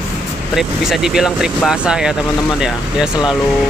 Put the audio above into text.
Trip bisa dibilang trip basah ya teman-teman ya. Dia selalu